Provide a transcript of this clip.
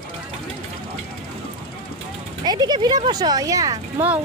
এইদিকে ভিড়ে বসো। ইয়া মৌ।